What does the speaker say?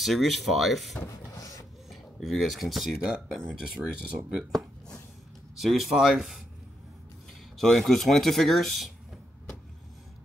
Series 5. If you guys can see that, let me just raise this up a bit. Series 5. So it includes 22 figures.